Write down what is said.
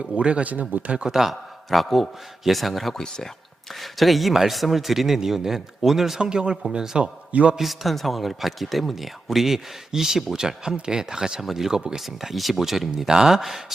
오래가지는 못할 거다라고 예상을 하고 있어요. 제가 이 말씀을 드리는 이유는 오늘 성경을 보면서 이와 비슷한 상황을 봤기 때문이에요. 우리 25절 함께 다 같이 한번 읽어보겠습니다. 25절입니다.